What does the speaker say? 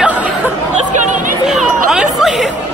Let's go to the next one. Honestly.